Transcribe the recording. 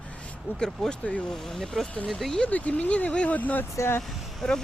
Укрпоштою вони просто не доїдуть, і мені невигодно це робити.